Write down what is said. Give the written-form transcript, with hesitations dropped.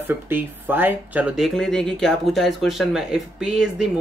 55। चलो देख लेते हैं कि क्या पूछा है इस क्वेश्चन में। If P is the